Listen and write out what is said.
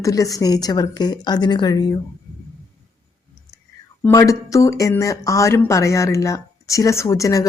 തുല്യം സ്നേഹിച്ചവർക്കേ അതിനു കഴിയൂ. മടുത്തു എന്ന് ആരും പറയാറില്ല. ചില സൂചനകൾ.